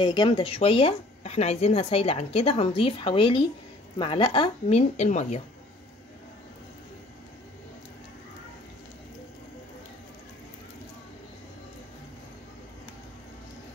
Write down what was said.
جامدة شوية، إحنا عايزينها سايله عن كده، هنضيف حوالي معلقه من المية.